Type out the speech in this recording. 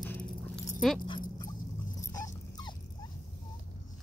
Mm.